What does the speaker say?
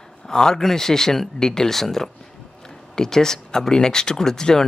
Organisation details வந்துடும். Teachers அப்படி next கொடுத்துட்டு.